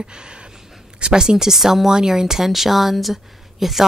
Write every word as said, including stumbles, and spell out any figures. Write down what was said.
Expressing to someone your intentions, your thoughts.